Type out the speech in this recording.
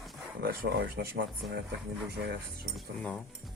Weszło, o, już na szmatce nawet tak niedużo jest, żeby to. No.